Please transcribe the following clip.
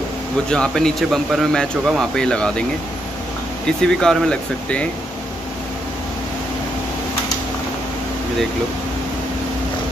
वो जहाँ पे नीचे बम्पर में मैच होगा वहाँ पे ही लगा देंगे। किसी भी कार में लग सकते हैं, ये देख लो।